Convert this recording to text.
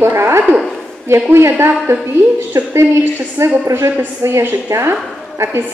Пораду, яку я дав тобі, щоб ти міг щасливо прожити своє життя, а пізніше.